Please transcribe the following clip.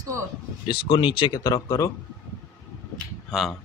इसको नीचे की तरफ करो। हाँ।